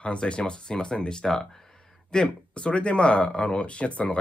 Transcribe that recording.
反省してます。すいませんでした。で、それでまあ、新谷さんのが